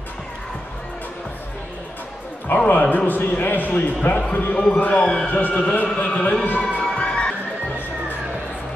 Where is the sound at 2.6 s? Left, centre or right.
Left.